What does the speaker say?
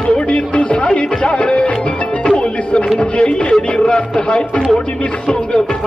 थोडी तुझा विचार, पोलीस म्हणजे येडी रात हाय थोडी सोंग.